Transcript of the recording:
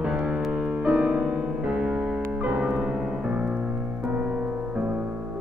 (no speech)